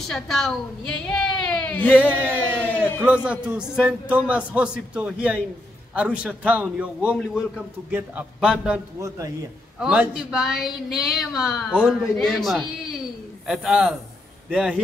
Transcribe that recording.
Town. Yeah, yeah. Yeah, closer to St. Thomas Hospital here in Arusha town. You're warmly welcome to get abundant water here. Owned by Neema. Owned by There Neema. she is. Et al. They are here.